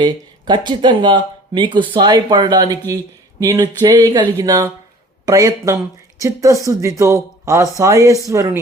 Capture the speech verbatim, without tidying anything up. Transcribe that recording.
ఖచ్చితంగా మీకు సాయపడడానికి నేను చేయగలిగిన ప్రయత్నం చిత్తశుద్ధితో ఆ సాయేశ్వరుని.